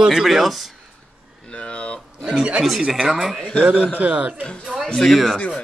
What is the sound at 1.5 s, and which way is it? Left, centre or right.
Boiling, left.